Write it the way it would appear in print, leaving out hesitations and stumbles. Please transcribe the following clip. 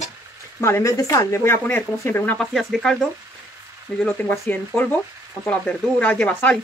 Vale, en vez de sal le voy a poner, como siempre, una pastilla así de caldo. Yo lo tengo así en polvo, con todas las verduras, lleva sal.